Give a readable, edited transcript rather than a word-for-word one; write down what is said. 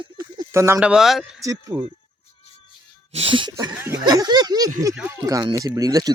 তোর নামটা বল। চিতপুর। গান মেসে বিড়িগুলো।